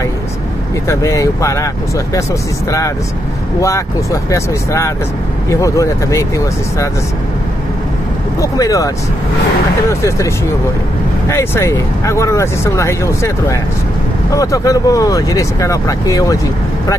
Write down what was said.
País. E também o Pará com suas péssimas estradas, o Acre com suas péssimas estradas, e Rondônia também tem umas estradas um pouco melhores, mas também os seus trechinhos ruins. É isso aí, agora nós estamos na região centro-oeste. Vamos tocando bonde nesse canal pra quê? Onde? Pra